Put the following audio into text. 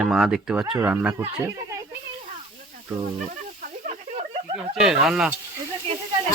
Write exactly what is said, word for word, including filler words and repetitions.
মা দেখতে পাচ্ছ রান্না করছে। তো কি হচ্ছে রান্না?